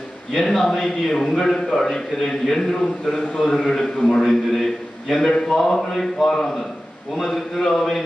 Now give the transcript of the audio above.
என் அமைதியை உங்களுக்கு அளிக்கிறேன் என்றும் திருத்தூதர்களுக்கு மொழிந்தீரே. எங்கள் பாவங்களை பாராமல் உமது திரு அவையின்.